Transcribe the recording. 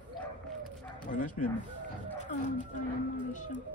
Why don't you? I am Malaysia.